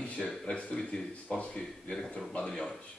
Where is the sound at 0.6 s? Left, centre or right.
Left.